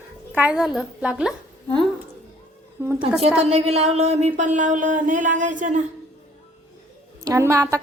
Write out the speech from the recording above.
काय झालं, लागलं? हां. मग ते कसं काय? चेतनने बी लावलं, मी पण लावलं, नाही लागायचं ना. आणि मग आता?